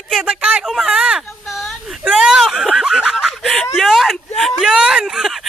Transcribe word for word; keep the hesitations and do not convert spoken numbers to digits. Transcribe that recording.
เกียกตะกายเข้ามา เร็ว ยืน ยืน